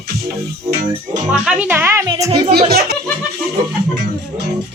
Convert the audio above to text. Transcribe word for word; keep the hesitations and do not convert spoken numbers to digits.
মাখাবি না, হ্যাঁ, মেরে ফেলবো বলে।